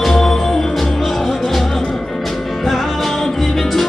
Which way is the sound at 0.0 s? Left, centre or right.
Centre.